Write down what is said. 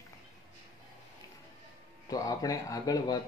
તો આપણે આગળ વાત.